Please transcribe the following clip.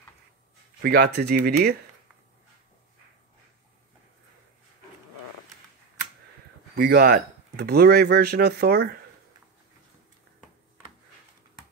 We got the DVD. We got the Blu-ray version of Thor.